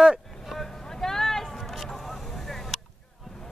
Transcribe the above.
Guys.